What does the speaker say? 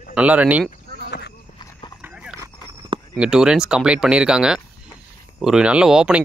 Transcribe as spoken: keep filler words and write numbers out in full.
நல்லா ரன்னிங். இங்கே two runs complete பண்ணியிருக்காங்க. ஒரு நல்ல ஓப்பனிங்.